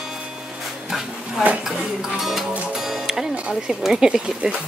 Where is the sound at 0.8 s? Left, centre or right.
Centre.